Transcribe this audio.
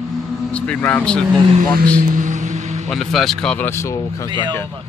It's been round more than once when the first car that I saw comes back in.